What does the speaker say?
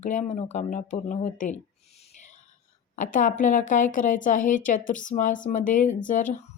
सगळ्या मनोकामना पूर्ण होतील. आता आपल्याला काय करायचं आहे, चातुर्मासमध्ये जर